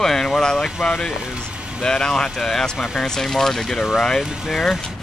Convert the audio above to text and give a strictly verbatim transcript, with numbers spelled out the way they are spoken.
And what I like about it is that I don't have to ask my parents anymore to get a ride there.